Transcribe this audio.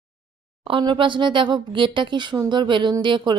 অন্নপ্রাশনে দেখো গেটটা কি সুন্দর বেলুন দিয়ে করে।